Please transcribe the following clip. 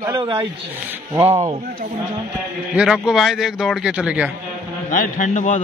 Hello guys. Wow, ये रघु भाई देख दौड़ के चले गया। भाई ठंड बहुत।